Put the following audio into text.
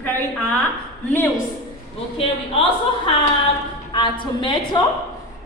Preparing our meals. Okay, we also have our tomato.